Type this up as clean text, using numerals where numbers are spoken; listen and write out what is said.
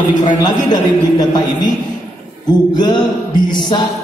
Lebih keren lagi dari big data ini, Google bisa